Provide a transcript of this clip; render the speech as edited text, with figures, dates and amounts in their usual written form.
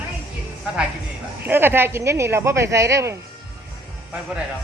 ถ้าถ่ายกินนี่ล่ะ เออก็ทายกินอยังนี่เราบ่ไปใส่ได้อ ไปบ่ได้ดอก